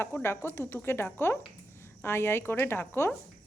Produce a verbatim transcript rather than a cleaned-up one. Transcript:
ডাকো ডাকো, তুতুকে ডাকো, I I করে ডাকো।